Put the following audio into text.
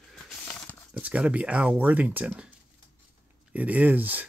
That's got to be Al Worthington. It is.